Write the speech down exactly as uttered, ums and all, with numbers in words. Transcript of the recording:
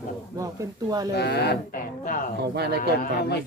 บอกเป็นตัวเลย เข้ามาในความฝัน